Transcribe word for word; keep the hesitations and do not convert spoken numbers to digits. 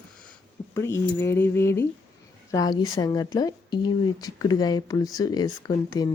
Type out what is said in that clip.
ఇప్పుడు ఈ వేడి వేడి రాగి సంగట్లో ఈ చిక్కుడుకాయ పులుసు వేసుకొని తింటే.